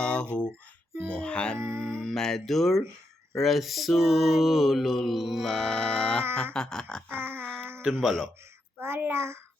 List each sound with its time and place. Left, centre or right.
0.0 s a sound: centre
1.0 s music: centre
3.3 s mantra: centre
6.3 s music: centre
7.1 s a sound: right
7.4 s baby cry: centre
8.0 s mantra: centre
8.8 s a child's voice: right